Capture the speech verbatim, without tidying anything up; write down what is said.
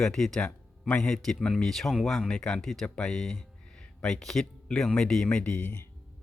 พื่อที่จะไม่ให้จิตมันมีช่องว่างในการที่จะไป ไปคิดเรื่องไม่ดีไม่ดี